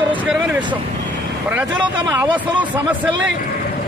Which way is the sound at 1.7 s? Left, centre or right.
Centre.